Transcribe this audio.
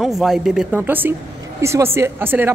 Não vai beber tanto assim. E se você acelerar